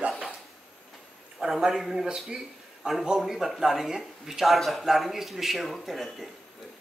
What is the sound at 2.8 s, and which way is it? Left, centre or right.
Speech, centre.